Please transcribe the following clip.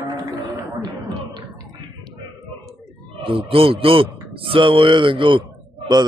Gol, gol, gol, samo jedan gol.